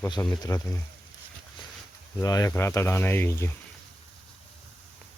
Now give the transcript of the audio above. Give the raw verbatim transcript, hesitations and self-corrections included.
છો મિત્રો તમે. જો આ એક રાતડાને આવી ગયું.